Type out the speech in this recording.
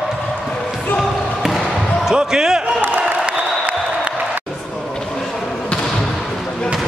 Çok iyi.